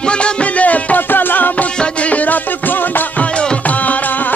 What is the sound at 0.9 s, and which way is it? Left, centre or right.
Music, left.